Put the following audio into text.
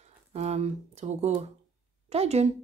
So we'll go dry June.